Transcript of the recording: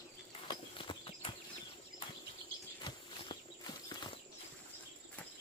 (no speech)